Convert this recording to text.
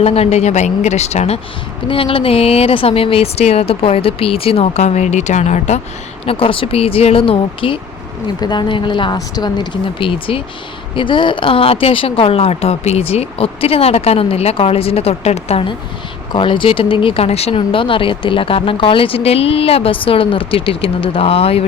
കണ്ടു കഴിഞ്ഞാൽ ഭയങ്കര ഇഷ്ടമാണ്. പിന്നെ ഞങ്ങൾ നേരെ സമയം വേസ്റ്റ് ചെയ്യാതെ പോയത് PG നോക്കാൻ വേണ്ടിയിട്ടാണ് കേട്ടോ. പിന്നെ കുറച്ച് PGകൾ നോക്കി. ഇപ്പോൾ ഇതാണ് ഞങ്ങൾ ലാസ്റ്റ് വന്നിരിക്കുന്ന PG. ഇത് അത്യാവശ്യം കൊള്ളാം കേട്ടോ PG. ഒത്തിരി നടക്കാനൊന്നുമില്ല, കോളേജിന്റെ തൊട്ടടുത്താണ്. കോളേജുമായിട്ട് എന്തെങ്കിലും കണക്ഷൻ ഉണ്ടോയെന്ന് അറിയത്തില്ല, കാരണം കോളേജിന്റെ എല്ലാ ബസ്സുകളും നിർത്തിയിട്ടിരിക്കുന്നത് ഇതാ.